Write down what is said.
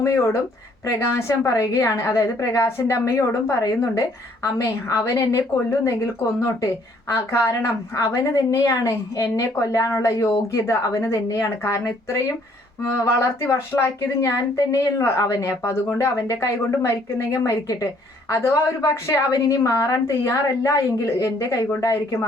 അമ്മയോടും പ്രകാശൻ പറയുകയാണ്, അതായത് പ്രകാശന്റെ അമ്മയോടും പറയുന്നുണ്ട്, അമ്മേ അവൻ എന്നെ കൊല്ലുന്നെങ്കിൽ കൊന്നോട്ടെ, കാരണം അവന് തന്നെയാണ് എന്നെ കൊല്ലാനുള്ള യോഗ്യത, അവന് തന്നെയാണ്. കാരണം ഇത്രയും വളർത്തി വഷളാക്കിയത് ഞാൻ തന്നെയല്ല അവനെ. അപ്പം അതുകൊണ്ട് അവന്റെ കൈ കൊണ്ട് മരിക്കുന്നെങ്കിൽ മരിക്കട്ടെ, അഥവാ ഒരു പക്ഷേ അവനിനി മാറാൻ തയ്യാറല്ല എങ്കിൽ എന്റെ കൈകൊണ്ടായിരിക്കും.